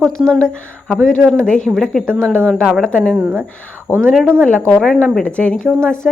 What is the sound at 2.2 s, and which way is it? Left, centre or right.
Speech, centre.